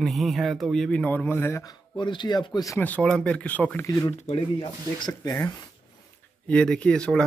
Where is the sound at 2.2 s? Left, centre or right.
Left.